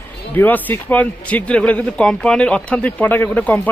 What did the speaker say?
Viewers, 6.60, এগুলো কিন্তু কোম্পানির অথেন্টিক প্রোডাক্ট, এগুলো কোম্পানি।